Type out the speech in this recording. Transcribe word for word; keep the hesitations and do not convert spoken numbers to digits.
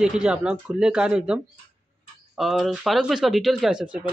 देख लीजिए आप लोग, खुले कान एकदम। और फारूक भाई इसका डिटेल क्या है सबसे पहले?